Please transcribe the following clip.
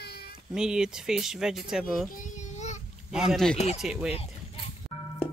Meat, fish, vegetable. You're gonna eat it with.